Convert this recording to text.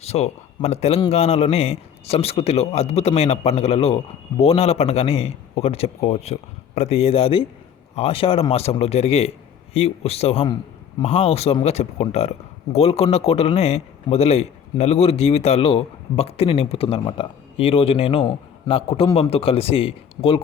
So మన తెలంగాణలోనే సంస్కృతిలో అద్భుతమైన పండుగలలో బోనాల పండుగని ఒకటి చెప్పుకోవచ్చు. ప్రతి ఏడాది ఆషాఢ మాసంలో జరిగే ఈ ఉత్సవం మహా ఉత్సవంగా చెప్పుకుంటారు. గోల్కొండ కోటలోనే మొదలై నలుగురు జీవితాల్లో భక్తిని నింపుతుందన్నమాట. ఈరోజు నేను నా కుటుంబంతో కలిసి.